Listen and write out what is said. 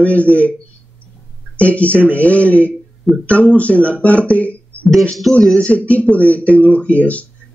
De XML. Estamos en la parte de estudio de ese tipo de tecnologías.